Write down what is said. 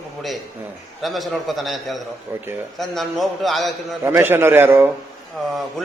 ಬಿಟ್ಬಿಡಿ, ರಮೇಶ್ ನೋಡ್ಕೋತಾನೆ ಅಂತ ಹೇಳಿದ್ರು. ಸರ್, ನಾನು ನೋಡ್ಬಿಟ್ಟು ಆಗ ರಮೇಶ್ ಅನ್ನೋರು ಯಾರು?